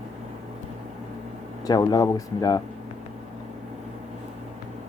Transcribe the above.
자, 올라가 보겠습니다.